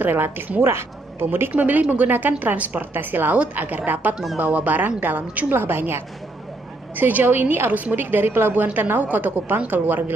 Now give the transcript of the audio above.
Relatif murah. Pemudik memilih menggunakan transportasi laut agar dapat membawa barang dalam jumlah banyak. Sejauh ini arus mudik dari Pelabuhan Tenau, Kota Kupang keluar.